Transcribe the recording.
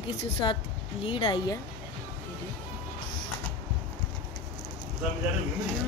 इसके साथ lead I है।